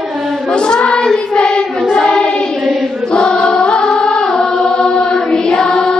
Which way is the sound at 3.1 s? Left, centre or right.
Left.